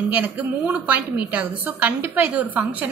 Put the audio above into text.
இங்கே எனக்கு மூணு பாயிண்ட் மீட் ஆகுது. ஸோ கண்டிப்பாக இது ஒரு ஃபங்க்ஷன்.